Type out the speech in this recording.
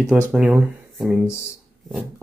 Español. That means yeah,